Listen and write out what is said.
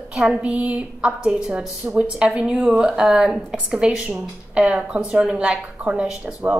Can be updated with every new excavation concerning like Cornesti as well.